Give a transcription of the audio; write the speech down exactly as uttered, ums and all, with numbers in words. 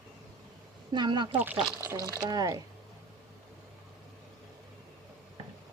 น้ำล้างครกก็ใส่ลงไป